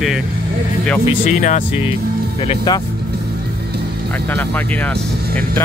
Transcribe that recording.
De oficinas y del staff. Ahí están las máquinas entrando.